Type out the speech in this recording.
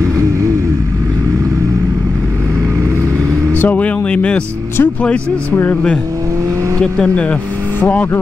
So we only missed two places. We were able to get them to Frogger.